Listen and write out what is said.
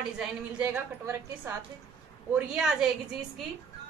Design मिल जाएगा cutwork के साथ। और ये आ जाएगी जी इसकी।